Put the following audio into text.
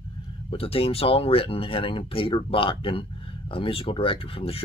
With the theme song written, Henning and Peter Bogdan, a musical director from the